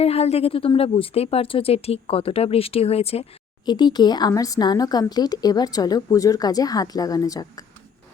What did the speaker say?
হাল দেখে তো তোমরা বুঝতেই পারছো যে ঠিক কতটা বৃষ্টি হয়েছে। এদিকে আমার স্নানও কমপ্লিট, এবার চলো পুজোর কাজে হাত লাগানো যাক।